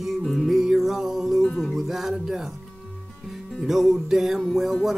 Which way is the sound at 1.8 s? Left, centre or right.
Centre.